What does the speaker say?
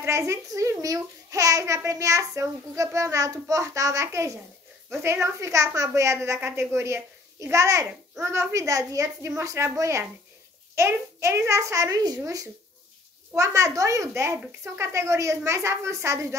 300 mil reais na premiação com o campeonato Portal Vaquejada. Vocês vão ficar com a boiada da categoria. E galera, uma novidade antes de mostrar a boiada. Eles acharam injusto o Amador e o Derby, que são categorias mais avançadas do